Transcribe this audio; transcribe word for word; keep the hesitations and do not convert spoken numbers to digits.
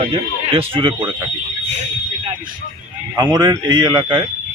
দেশ জুড়ে করে থাকি। ভাঙড়ের এই এলাকায়।